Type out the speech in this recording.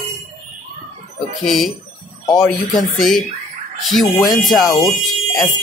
Okay, or you can say he went out as